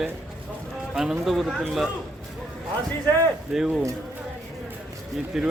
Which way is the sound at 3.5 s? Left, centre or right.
Centre.